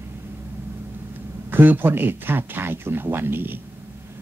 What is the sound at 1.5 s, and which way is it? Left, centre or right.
Speech, right.